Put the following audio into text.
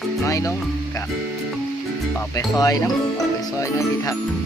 น้อยลงก็ ออกไปซอยนำออกไปซอยหน่วยพิทักษ์